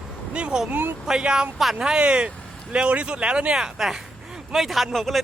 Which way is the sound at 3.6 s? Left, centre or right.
Centre.